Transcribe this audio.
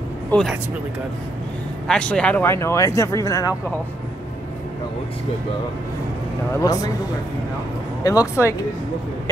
Oh, that's really good. Actually, how do I know? I never even had alcohol. That looks good though. No, it looks. I don't think those are even alcohol. It looks like.